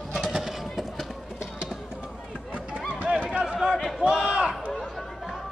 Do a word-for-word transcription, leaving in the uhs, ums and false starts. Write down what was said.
Hey, we gotta start the clock!